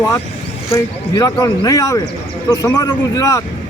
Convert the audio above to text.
વાત કંઈ નિરાકરણ નહીં આવે તો સમગ્ર ગુજરાત.